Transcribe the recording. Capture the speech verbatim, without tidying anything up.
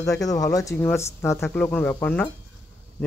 থাকে তো ভালো হয়, চিংড়ি মাছ না থাকলেও কোনো ব্যাপার না।